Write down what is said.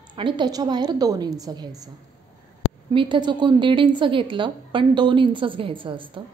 आणि त्याच्या बाहेर 2 इंच घ्यायचं. मी इथे चुकून 1.5 इंच घेतलं, पण 2 इंचच घ्यायचं असतं.